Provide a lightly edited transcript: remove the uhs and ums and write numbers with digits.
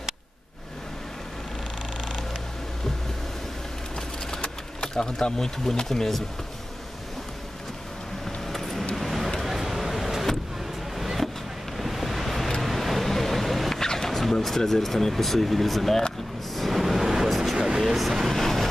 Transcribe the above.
O carro tá muito bonito mesmo. Os bancos traseiros também possuem vidros elétricos, encosto de cabeça.